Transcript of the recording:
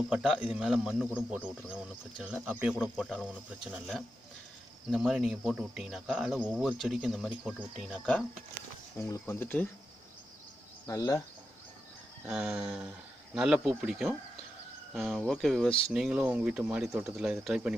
பட்டால் இது மேலே மண் கூட போட்டு விட்ருங்க, ஒன்றும் பிரச்சனை இல்லை. அப்படியே கூட போட்டாலும் ஒன்றும் பிரச்சனை இல்லை. இந்த மாதிரி நீங்கள் போட்டு விட்டிங்கனாக்கா, அதில் ஒவ்வொரு செடிக்கும் இந்த மாதிரி போட்டு விட்டிங்கனாக்கா உங்களுக்கு வந்துட்டு நல்ல பூ பிடிக்கும். ஓகே வியூவர்ஸ், நீங்களும் உங்கள் வீட்டு மாடி தோட்டத்தில் இதை ட்ரை பண்ணி.